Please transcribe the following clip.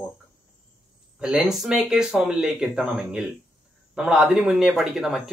ഓർക്കുക. Lens makers ഫോമിലേക്ക് എത്തണമെങ്കിൽ നമ്മൾ അതിനു മുന്നേ പഠിക്കുന്ന മറ്റു